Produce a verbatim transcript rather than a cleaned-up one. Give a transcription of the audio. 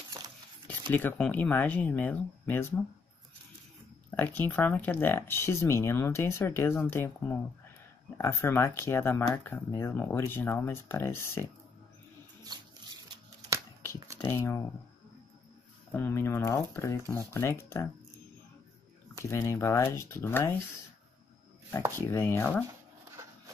Explica com imagens mesmo, mesmo. Aqui informa que é da X-Mini. Eu não tenho certeza, não tenho como afirmar que é da marca mesmo, original, mas parece ser. Aqui tem o, um mini manual para ver como conecta, o que vem na embalagem e tudo mais. Aqui vem ela.